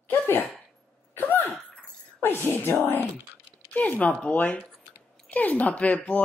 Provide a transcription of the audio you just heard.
Get up here. Come on. What is he doing? Here's my boy. Here's my big boy.